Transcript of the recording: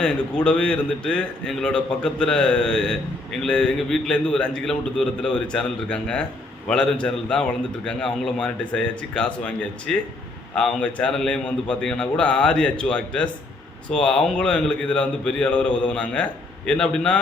எங்கள் கூடவே இருந்துட்டு எங்களோட பக்கத்தில் எங்கள் வீட்டிலேருந்து ஒரு 5 கிலோமீட்டர் தூரத்தில் ஒரு சேனல் இருக்காங்க. வளரும் சேனல் தான், வளர்ந்துட்டு இருக்காங்க. அவங்களும் மானிட்டைஸ் ஆயாச்சு, காசு வாங்கியாச்சு. அவங்க சேனல் நேம் வந்து பார்த்தீங்கன்னா கூட ஆரி அச்சு ஆக்டர்ஸ். ஸோ அவங்களும் எங்களுக்கு இதில் வந்து பெரிய அளவில் உதவுனாங்க. என்ன அப்படின்னா,